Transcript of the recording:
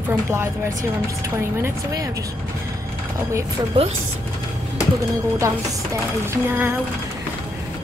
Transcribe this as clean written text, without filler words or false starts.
From Blythe Res here, I'm just 20 minutes away. I've just got to wait for a bus. We're gonna go downstairs now.